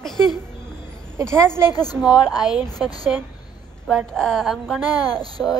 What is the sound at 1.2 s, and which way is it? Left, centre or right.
Speech, centre.